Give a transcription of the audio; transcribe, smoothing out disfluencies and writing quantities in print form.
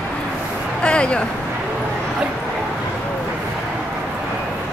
哎呦。